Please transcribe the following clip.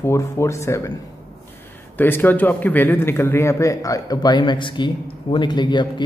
447। तो इसके बाद जो आपकी वैल्यू निकल रही है यहाँ पे वाई मैक्स की, वो निकलेगी आपकी।